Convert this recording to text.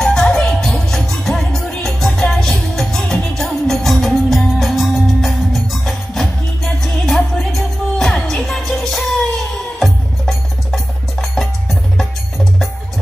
আরে পৌষ পিঠার গুড়ি কোটা সুখের যন্ত্রণা। ঢেকি নাচে ধাপুর ধুপুর, নাচে নাচুক সই।